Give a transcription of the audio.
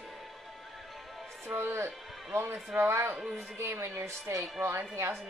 Throw the throw out, lose the game and your stake. Roll anything else and